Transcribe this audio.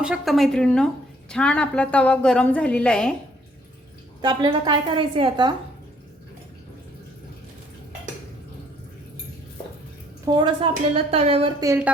शकता मैत्रिणींनो, छान आपला तवा गरम झालेला आहे. तर आपल्याला काय करायचं आहे आता, थोडंसं आपल्याला तव्यावर तेल.